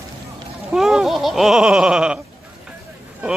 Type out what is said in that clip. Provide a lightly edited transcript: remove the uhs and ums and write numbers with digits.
Oh.